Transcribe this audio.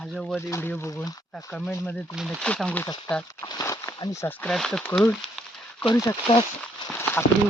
माझ्यावर व्हिडिओ बघून त्या कमेंटमध्ये तुम्ही नक्की सांगू शकता आणि सबस्क्राईब तर करू शकतास. आपली.